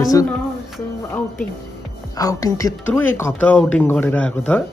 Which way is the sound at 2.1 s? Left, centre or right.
Centre.